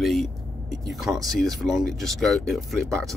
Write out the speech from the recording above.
You can't see this for long. It'll flip back to